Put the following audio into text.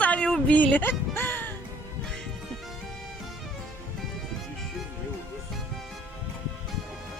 Сами убили.